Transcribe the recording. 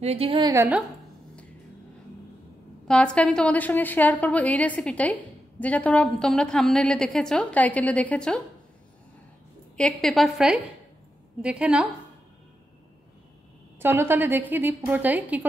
Ready হয়ে গেল। তো আজকে আমি তোমাদের সঙ্গে শেয়ার করব এই রেসিপিটাই, যেটা তোমরা থাম্বনেলে দেখেছো, টাইটেলে দেখেছো, egg pepper fry. দেখে নাও। চলো তাহলে দেখিয়ে দিই পুরোটাই কী।